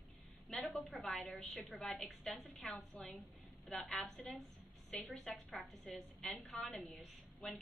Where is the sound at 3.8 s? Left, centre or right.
Left.